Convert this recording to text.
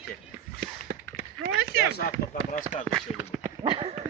Просим. Сейчас автор нам расскажет что-нибудь.